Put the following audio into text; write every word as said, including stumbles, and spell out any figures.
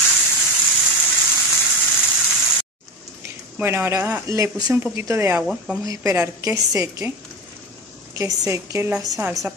Bueno, ahora le puse un poquito de agua. Vamos a esperar que seque, que seque la salsa.